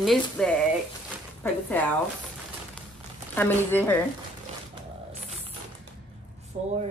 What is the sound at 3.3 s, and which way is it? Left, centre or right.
Speech, centre.